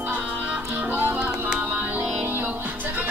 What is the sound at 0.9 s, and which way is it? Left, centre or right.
Music, right.